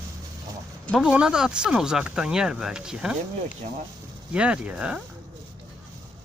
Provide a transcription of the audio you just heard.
Tamam. Baba ona da atsana uzaktan, yer belki. Ha? Yemiyor ki ama. Yer ya.